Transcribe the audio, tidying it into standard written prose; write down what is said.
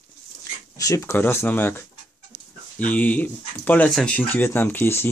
Szybko rosną jak... I polecam świnki wietnamki, jeśli